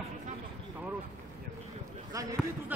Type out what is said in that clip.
Саня, иди туда.